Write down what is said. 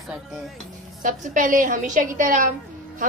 करते हैं। सबसे पहले हमेशा की तरह हम।